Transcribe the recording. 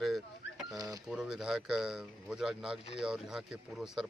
पूर्व विधायक भोजराज नाग जी और यहाँ के पूर्व